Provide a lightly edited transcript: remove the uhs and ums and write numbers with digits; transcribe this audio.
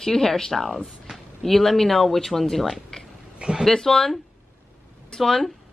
Few hairstyles. You let me know which ones you like. This one, this one.